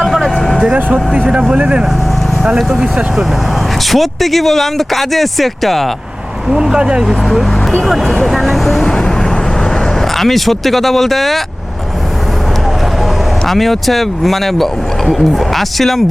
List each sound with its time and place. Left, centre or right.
0.0 s vehicle: centre
1.1 s speech: right
2.6 s speech: centre
3.9 s speech: centre
6.5 s speech: centre
8.0 s speech: centre
8.8 s speech: centre
10.2 s speech: centre
13.5 s speech: centre